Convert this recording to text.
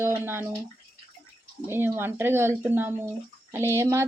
ఉన్నాను, మేము ఒంటరిగా వెళ్తున్నాము అని.